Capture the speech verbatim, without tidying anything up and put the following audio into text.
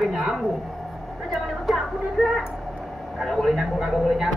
Nyambung. Lu jangan ikut campur deh, Dra. Kagak boleh nyampur, kagak boleh nyampur.